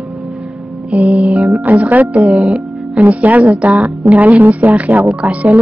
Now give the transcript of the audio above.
אני זוכרת, הנסיעה הזאת הייתה נראה לי הנסיעה הכי ארוכה שלי.